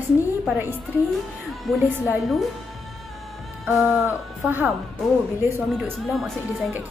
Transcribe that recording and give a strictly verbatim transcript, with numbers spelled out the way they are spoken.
Ni para isteri boleh selalu uh, faham, oh, bila suami duduk sebelah maksudnya dia sayang kat.